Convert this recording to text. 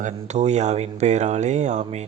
தூய ஆவியின் பெயராலே ஆமேன்.